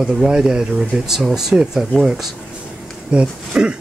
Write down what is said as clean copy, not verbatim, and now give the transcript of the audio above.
The radiator a bit, so I'll see if that works. But